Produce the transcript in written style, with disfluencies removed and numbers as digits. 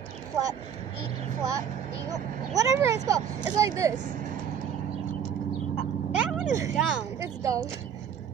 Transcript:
Flap, flap, eagle, whatever it's called. It's like this. That one is dumb. It's dumb.